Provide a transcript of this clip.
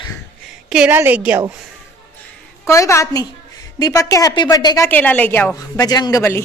केला ले गया हो, कोई बात नहीं, दीपक के हैप्पी बर्थडे का केला ले गया हो, बजरंग बली।